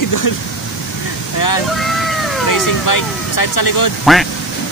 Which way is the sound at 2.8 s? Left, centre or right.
Left.